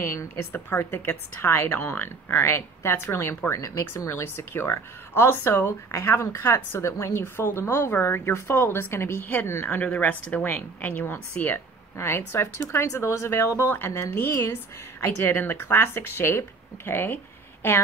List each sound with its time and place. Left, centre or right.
0.0 s a woman's voice: left
0.5 s a woman's voice: left
3.5 s a woman's voice: left
9.8 s a woman's voice: left